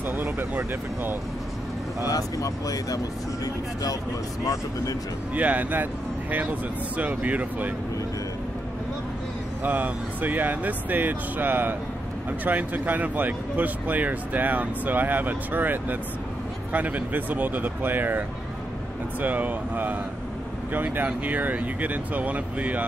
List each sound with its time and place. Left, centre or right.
0.1 s vehicle: right
2.0 s speech: left
5.3 s speech: right
7.0 s speech: right
9.6 s speech: right
19.2 s speech: right